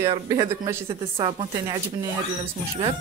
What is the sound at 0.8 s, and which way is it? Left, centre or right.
Speech, right.